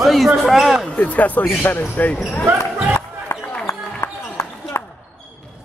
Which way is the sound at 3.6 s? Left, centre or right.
Left.